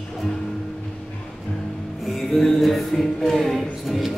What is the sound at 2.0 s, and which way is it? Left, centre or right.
Music, centre.